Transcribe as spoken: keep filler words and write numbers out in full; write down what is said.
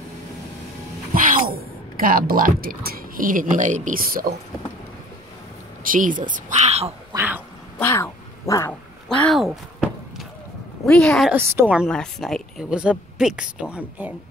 Wow. God blocked it. He didn't let it be so. Jesus. Wow, wow, wow, wow, wow. We had a storm last night. It was a big storm, and